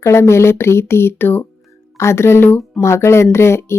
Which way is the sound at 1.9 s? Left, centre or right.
Left.